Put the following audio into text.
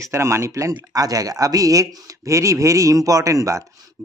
इस तरह money plant आ जाएगा। अभी एक very very important बात।